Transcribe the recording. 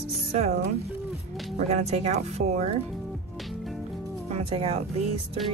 So we're gonna take out 4. I'm gonna take out these 3.